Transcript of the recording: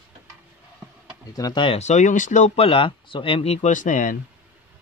Dito na tayo. So, yung slope pala, so m equals na yan.